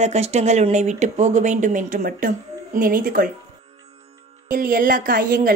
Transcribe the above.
கஷ்டங்கள் உன்னை விட்டு போக வேண்டும் என்று மட்டும் நினைத்து கொள். எல்லா காயங்களும்.